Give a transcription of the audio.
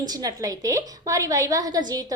వారి వైవాహిక జీవితం.